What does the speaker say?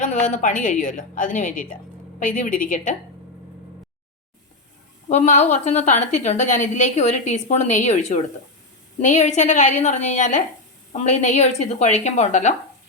വേഗം പണി കഴിയുമല്ലോ, അതിന് വേണ്ടിയിട്ടാണ്. അപ്പോൾ ഇത് ഇവിടെ ഇരിക്കട്ടെ. അപ്പോൾ മാവ് കുറച്ചൊന്ന് തണുത്തിട്ടുണ്ട്. ഞാൻ ഇതിലേക്ക് 1 ടീസ്പൂൺ നെയ്യ് ഒഴിച്ചു കൊടുത്തു. നെയ്യ് ഒഴിച്ചതിന്റെ കാര്യം എന്ന് പറഞ്ഞു കഴിഞ്ഞാൽ, നമ്മൾ ഈ നെയ്യ് ഒഴിച്ച് ഇത് കുഴയ്ക്കുമ്പോൾ ഉണ്ടല്ലോ,